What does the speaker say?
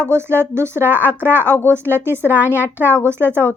ऑगस्टला दुसरा, 11 ऑगस्टला तिसरा आणि 18 ऑगस्टला चौथा.